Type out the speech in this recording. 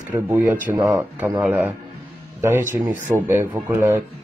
Subskrybujecie na kanale, dajecie mi suby, w ogóle.